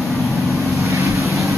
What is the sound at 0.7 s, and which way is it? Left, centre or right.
Vehicle, right.